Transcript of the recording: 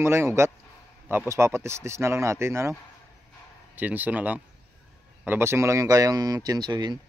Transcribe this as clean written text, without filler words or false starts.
Mo lang yung ugat. Tapos papatistis na lang natin, ano? Chinso na lang. Palabasin mo lang yung kayang chinsuhin.